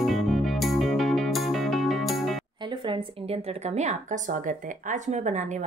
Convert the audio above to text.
Hello friends, Indian तड़का में आपका स्वागत है। आज मैं बनाने